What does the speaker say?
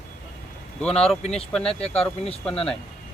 दोन आरोपी निष्पन्न आहेत, एक आरोपी निष्पन्न नाही.